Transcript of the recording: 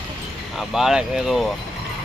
આ બાળકને તો.